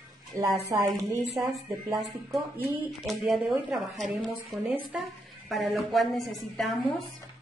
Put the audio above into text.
Las hay lisas de plástico y el día de hoy trabajaremos con esta, para lo cual necesitamos